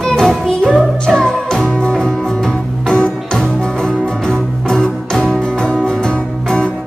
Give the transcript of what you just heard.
If you try.